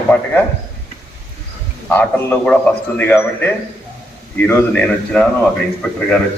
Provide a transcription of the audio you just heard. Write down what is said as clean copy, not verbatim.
పాటుగా ఆటల్లో కూడా ఫస్ట్ ఉంది కాబట్టి ఈరోజు నేను వచ్చినాను, అక్కడ ఇన్స్పెక్టర్ గారు.